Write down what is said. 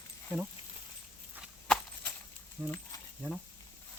Yan o. Yan o. Yan o.